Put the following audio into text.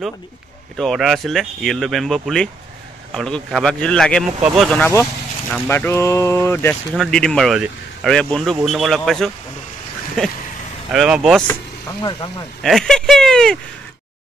এইটো অৰ্ডাৰ আছিলে yellow' bamboo' পুলি। আপোনালোকক কাৰোবাক যদি লাগে মোক ক'ব, জনাব। নাম্বাৰটো ডেছক্ৰিপশ্যনত দি দিম বাৰু আজি। আৰু এই বন্ধু বহুত নম্বৰ লগ পাইছোঁ। আৰু আমাৰ বছ।